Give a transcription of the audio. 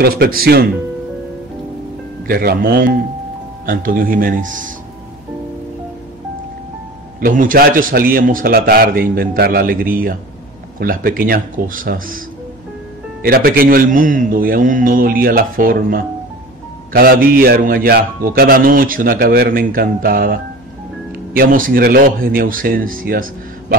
Introspección de Ramón Antonio Jiménez. Los muchachos salíamos a la tarde a inventar la alegría con las pequeñas cosas. Era pequeño el mundo y aún no dolía la forma. Cada día era un hallazgo, cada noche una caverna encantada. Íbamos sin relojes ni ausencias,